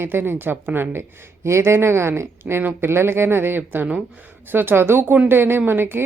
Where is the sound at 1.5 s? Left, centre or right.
Right.